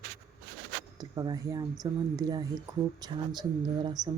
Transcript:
तर बघा, हे आमचं मंदिर आहे. खूप छान सुंदर असं.